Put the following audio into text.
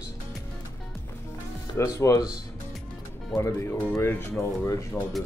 This was one of the original.